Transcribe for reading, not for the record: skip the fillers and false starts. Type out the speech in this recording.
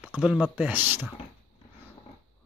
قبل ما تطيح الشتا.